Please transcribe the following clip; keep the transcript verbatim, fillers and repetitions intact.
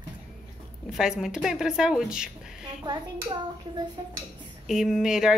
E faz muito bem pra saúde. É quase igual ao que você fez. E melhor.